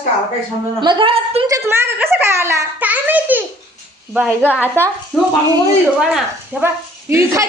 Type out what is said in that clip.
काही समजा. मग घरात तुमच्याच माग कसं काय आला? काय माहिती. बाय ग, आता यो बाबा, इकडं बघा. हे बा, ही काय.